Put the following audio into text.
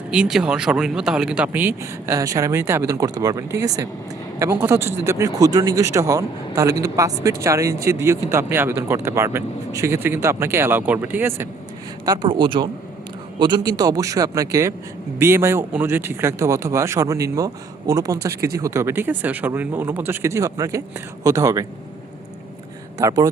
ইঞ্চি হন সর্বনিম্ন, তাহলে কিন্তু আপনি সেনাবাহিনীতে আবেদন করতে পারবেন, ঠিক আছে। এবং কথা হচ্ছে যদি আপনি ক্ষুদ্র নিগৃষ্ট হন তাহলে কিন্তু 5 ফিট 4 ইঞ্চি দিয়েও কিন্তু আপনি আবেদন করতে পারবেন, সেক্ষেত্রে কিন্তু আপনাকে অ্যালাউ করবে, ঠিক আছে। তারপর ওজন কিন্তু অবশ্যই আপনাকে বিএমআই অনুযায়ী ঠিক রাখতে হবে, অথবা সর্বনিম্ন 49 কেজি হতে হবে, ঠিক আছে। সর্বনিম্ন 49 কেজি আপনাকে হতে হবে। তারপর।